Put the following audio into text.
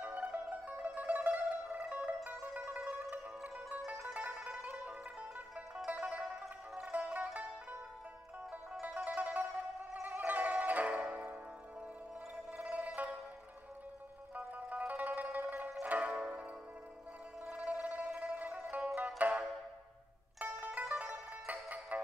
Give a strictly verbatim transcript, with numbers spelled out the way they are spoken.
(no speech)